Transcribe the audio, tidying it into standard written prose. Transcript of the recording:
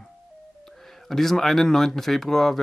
An diesem einen 9. Februar.